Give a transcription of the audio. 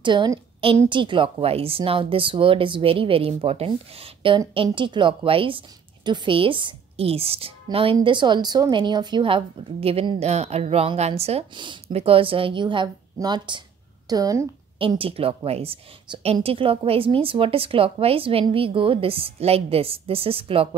Turn anti-clockwise. Now this word is very, very important. Turn anti-clockwise to face east. Now in this also many of you have given a wrong answer because you have not turned anti-clockwise. So anti-clockwise means, what is clockwise? When we go this like this, this is clockwise.